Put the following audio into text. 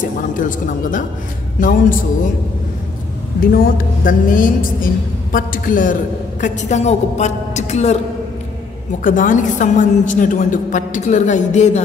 మనం తెలుసుకున్నాం కదా. Nouns denote the names in particular. ఖచ్చితంగా ఒక పర్టికులర్, ఒకదానికి సంబంధించినటువంటి పర్టికులర్గా ఇదే.